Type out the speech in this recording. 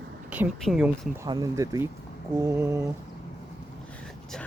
캠핑 용품 파는 데도 있고. 자.